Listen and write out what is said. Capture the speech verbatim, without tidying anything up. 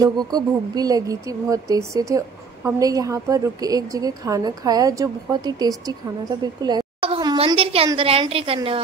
लोगों को भूख भी लगी थी बहुत तेज से थे। हमने यहाँ पर रुके एक जगह खाना खाया जो बहुत ही टेस्टी खाना था, बिल्कुल। अब हम मंदिर के अंदर एंट्री करने वाले।